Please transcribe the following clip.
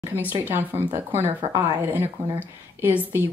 Coming straight down from the corner of her eye, the inner corner, is the